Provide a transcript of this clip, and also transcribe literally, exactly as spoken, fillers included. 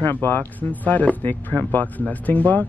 Print box inside, a snake print box nesting box.